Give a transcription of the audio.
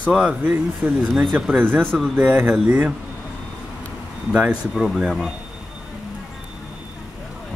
Só haver, infelizmente, a presença do DR ali dá esse problema.